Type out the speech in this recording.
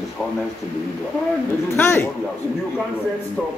Dishonest individual. This is Hey. what we have seen. You can't set stop.